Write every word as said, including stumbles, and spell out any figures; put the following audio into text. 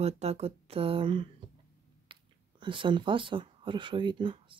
Вот так вот э, с анфаса хорошо видно.